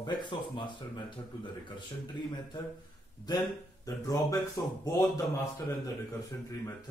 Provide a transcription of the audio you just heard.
Drawbacks of master method to the recursion tree method, then the drawbacks of both the master and the recursion tree method.